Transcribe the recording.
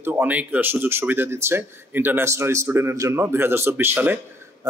অনেক সুযোগ সুবিধা দিচ্ছে ইন্টারন্যাশনাল স্টুডেন্টের জন্য 2024 সালে।